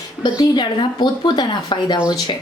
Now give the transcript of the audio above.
બધી દાળના પોતપોતાના ફાયદાઓ છે.